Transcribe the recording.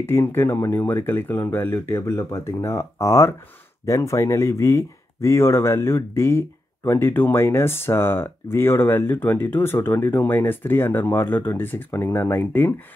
18க்கு நம்ம numerical equivalent value டேபிளில் பார்த்தீங்கன்னா R. Then finally வியோட value D 22 minus வியோட value 22. So 22 minus 3 under modulo 26 பண்ணிங்கன்னா 19.